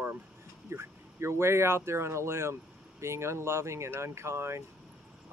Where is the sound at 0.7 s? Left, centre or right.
Right.